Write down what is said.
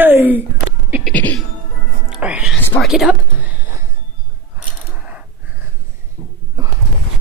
Alright, spark it up.